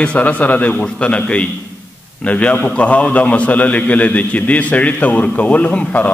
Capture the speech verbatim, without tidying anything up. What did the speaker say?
سره سره دی غوښتنه کوي، نو بیا فقهاو دا مسله لیکلې ده چې دې سړي ته ورکول هم حرام.